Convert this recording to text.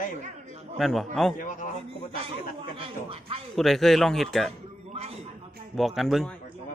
แม่นบ่เอ้า ผู้ใดเคยลองเฮ็ดกะ บอกกันเบิ่ง